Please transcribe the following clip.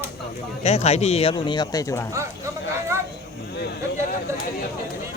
แก้ไขดีครับลูกนี้ครับเต้จุฬา